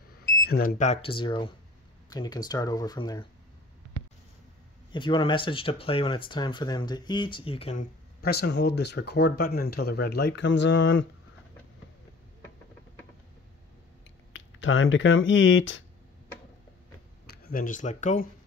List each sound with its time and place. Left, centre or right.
0.5 s speech: left; by 3.3 s centre
4.9 s speech: left
8.2 s speech: left
14.3 s speech: left
17.3 s speech: left